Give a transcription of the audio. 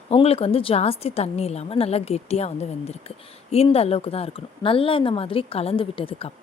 உங்களுக்கு வந்து ஜாஸ்தி தண்ணி இல்லாமல் நல்லா கெட்டியாக வந்து வெந்திருக்கு. இந்த அளவுக்கு தான் இருக்கணும். நல்லா இந்த மாதிரி கலந்து விட்டதுக்கு.